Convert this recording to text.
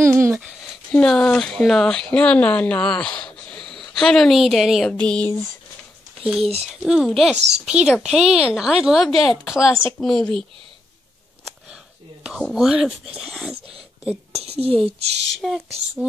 No, no, no, no, no. I don't need any of these. Ooh, this, Peter Pan. I love that classic movie. But what if it has the THX?